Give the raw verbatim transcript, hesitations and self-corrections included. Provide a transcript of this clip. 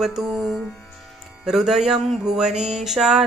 हृदयं भुवनेशानः.